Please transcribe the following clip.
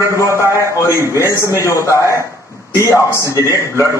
Blood बहता है और ये वेन्स में जो होता है डीऑक्सीजनेट ब्लड।